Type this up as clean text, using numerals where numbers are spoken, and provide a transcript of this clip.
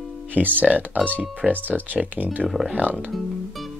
He said as he pressed the check into her hand.